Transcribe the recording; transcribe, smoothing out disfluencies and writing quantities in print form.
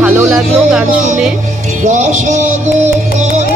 ভালো লাগলো গান শুনে।